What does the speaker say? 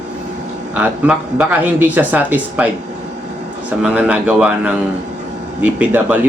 At baka hindi siya satisfied sa mga nagawa ng DPWH.